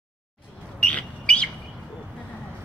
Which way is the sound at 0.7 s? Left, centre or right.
Centre.